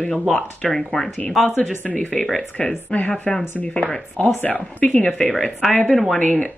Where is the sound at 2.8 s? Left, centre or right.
Left.